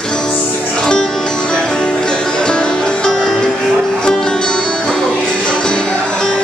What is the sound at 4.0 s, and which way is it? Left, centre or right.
Music, centre.